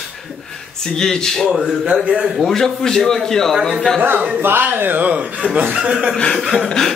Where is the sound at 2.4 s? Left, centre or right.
Centre.